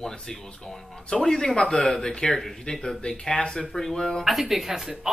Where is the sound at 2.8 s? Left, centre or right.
Left.